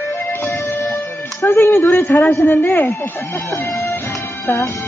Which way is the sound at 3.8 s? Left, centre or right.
Left.